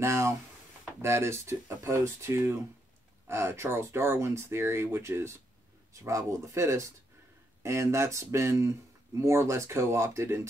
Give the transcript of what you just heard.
Now, that is opposed to Charles Darwin's theory, which is survival of the fittest, and that's been more or less co-opted.